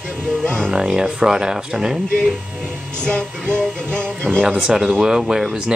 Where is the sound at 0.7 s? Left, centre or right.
Centre.